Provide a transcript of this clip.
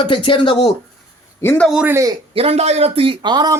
சேர்ந்த ஊர். இந்த ஊரிலே 2006ஆம்.